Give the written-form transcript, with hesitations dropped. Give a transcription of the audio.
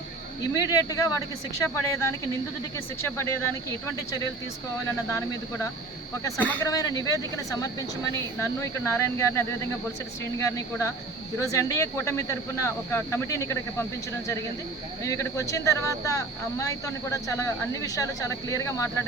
ఇమీడియట్గా వాడికి శిక్ష పడేదానికి, నిందితుడికి శిక్ష పడేదానికి ఎటువంటి చర్యలు తీసుకోవాలన్న దాని మీద కూడా ఒక సమగ్రమైన నివేదికను సమర్పించమని నన్ను ఇక్కడ నారాయణ గారిని, అదేవిధంగా బొలిశెట్టి శ్రీని గారిని కూడా ఈరోజు ఎన్డీఏ కూటమి తరపున ఒక కమిటీని ఇక్కడికి పంపించడం జరిగింది. మేము ఇక్కడికి వచ్చిన తర్వాత అమ్మాయితో కూడా చాలా అన్ని విషయాలు చాలా క్లియర్గా మాట్లాడడం.